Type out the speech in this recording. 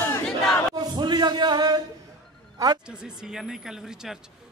तो सुन लिया गया है। ਅਸੀਂ CNI Calvary church.